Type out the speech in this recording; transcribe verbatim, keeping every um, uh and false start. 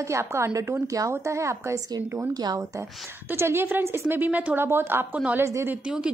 कि आपका अंडरटोन क्या होता है, आपका स्किन टोन क्या होता है। तो चलिए फ्रेंड्स, इसमें भी मैं थोड़ा बहुत आपको नॉलेज दे देती हूँ कि।